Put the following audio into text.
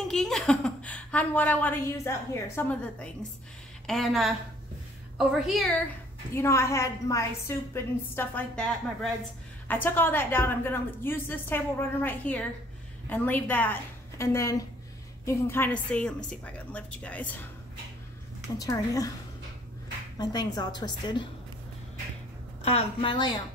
Thinking on what I want to use out here, some of the things. And over here, you know, I had my soup and stuff like that, my breads. I took all that down. I'm going to use this table runner right here and leave that. And then you can kind of see, let me see if I can lift you guys and turn you. My thing's all twisted. My lamp.